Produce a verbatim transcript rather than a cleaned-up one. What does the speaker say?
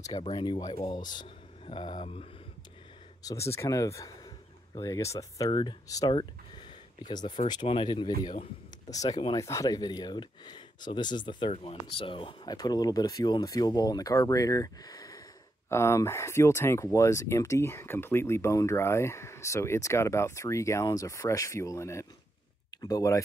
It's got brand new white walls. Um, so this is kind of really, I guess, the third start, because the first one I didn't video. The second one I thought I videoed. So this is the third one. So I put a little bit of fuel in the fuel bowl and the carburetor. Um, fuel tank was empty, completely bone dry. So it's got about three gallons of fresh fuel in it. But what I